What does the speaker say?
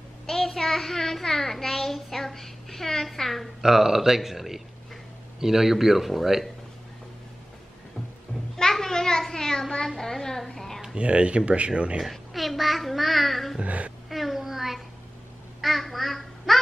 They so handsome. They so handsome. Oh, thanks, honey. You know you're beautiful, right? Yeah, you can brush your own hair. I brush mom. And what?